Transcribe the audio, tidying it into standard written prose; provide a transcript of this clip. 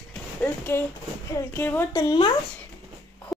El que voten más.